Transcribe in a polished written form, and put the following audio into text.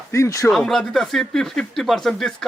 300। আমরা দিতেছি 50% ডিসকাউন্ট।